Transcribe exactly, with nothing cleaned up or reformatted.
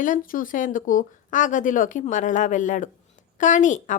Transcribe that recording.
చూసేందుకు ఆ గదిలోకి మరలా వెళ్ళాడు. కానీ.